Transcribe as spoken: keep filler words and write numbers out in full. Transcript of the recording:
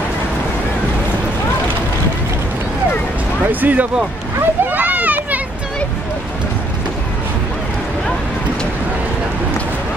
Par ici, les enfants. Ah ouais, je vais tomber.